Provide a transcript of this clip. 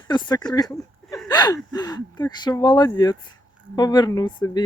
Закрив. Так що молодець. Повернув собі.